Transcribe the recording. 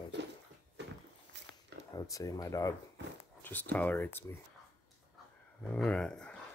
I would say my dog just tolerates me. All right.